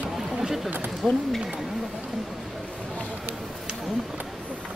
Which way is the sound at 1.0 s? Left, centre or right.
Centre.